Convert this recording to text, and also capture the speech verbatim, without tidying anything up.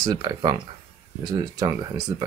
式摆放，就是这样子横式摆。